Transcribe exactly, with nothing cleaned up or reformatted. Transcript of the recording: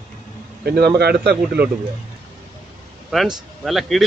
പിന്നെ നമുക്ക് അടുത്ത കൂട്ടിലോട്ട് പോവാം. ഫ്രണ്ട്സ്, നല്ല കിടി.